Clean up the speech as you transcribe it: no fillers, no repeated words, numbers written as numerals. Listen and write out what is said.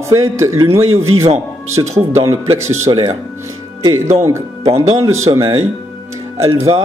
En fait, le noyau vivant se trouve dans le plexus solaire. Et donc, pendant le sommeil, elle va